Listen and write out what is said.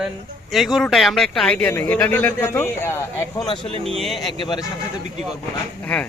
এই গরুটাই আমরা একটা আইডিয়া নেই, এটা নিলেন কত? আমি এখন আসলে নিয়ে একেবারে সাথে সাথে বিক্রি করবো না। হ্যাঁ।